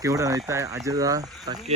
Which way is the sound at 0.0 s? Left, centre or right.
Centre.